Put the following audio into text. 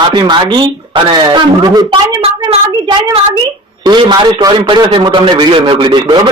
માફી માગી અને ચાની માફી માગી, ચાની માગી. એ મારી સ્ટોરી પડ્યો છે, હું તમને વિડીયો મોકલી દઈશ, બરોબર?